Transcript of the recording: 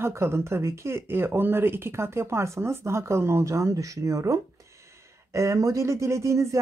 Kalın tabii ki. Onları iki kat yaparsanız daha kalın olacağını düşünüyorum. Modeli dilediğiniz